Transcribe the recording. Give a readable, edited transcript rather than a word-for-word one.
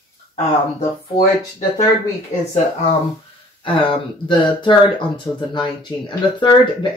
The third week is the 3rd until the 19th. And the third, the